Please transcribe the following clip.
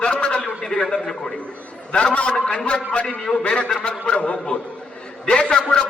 ಧರ್ಮದಲ್ಲಿ ಹುಟ್ಟಿದಿರಿ ಅಂತ ತಿಳ್ಕೊಳ್ಳಿ. ಧರ್ಮವನ್ನು ಕನ್ವರ್ಟ್ ಮಾಡಿ ನೀವು ಬೇರೆ ಧರ್ಮಕ್ಕೆ ಕೂಡ ಹೋಗ್ಬೋದು. ದೇಶ ಕೂಡ.